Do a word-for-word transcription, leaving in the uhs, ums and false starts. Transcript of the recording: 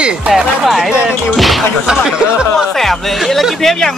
แสบไม่ไหวเลย อายุเท่าไหร่ โคตรแสบเลยแล้ว grip tape อย่าง